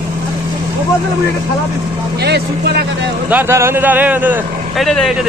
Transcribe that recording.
ধর ধর, ধর, এটা দে, এটা দে।